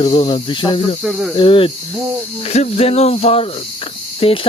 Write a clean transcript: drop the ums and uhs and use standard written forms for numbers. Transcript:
Ona düşünebiliyor musun? Sattırdı. Evet. Bu Sırf xenon far.